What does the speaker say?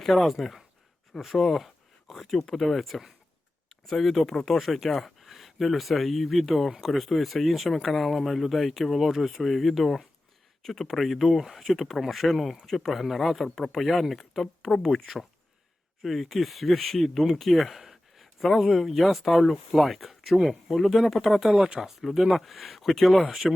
Разне, що хотів подивитися. Це відео про те, що як я дивлюся її відео, користуюся іншими каналами людей, які виложують свої відео, чи то про їду, чи то про машину, чи про генератор, про паяльник, та про будь-що. Чи якісь вірші, думки. Зразу я ставлю лайк. Чому? Бо людина потратила час, людина хотіла чимось.